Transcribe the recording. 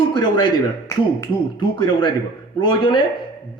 করে উড়াই দেবে, থু থু থু করে উড়াই দেবে। প্রয়োজনে।